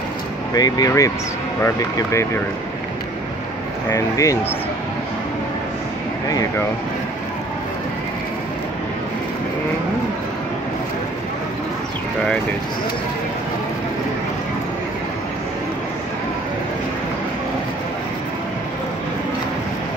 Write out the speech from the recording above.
Baby ribs, barbecue baby rib, and beans. There you go. Let's try this.